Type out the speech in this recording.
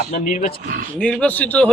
নির্বাচিত।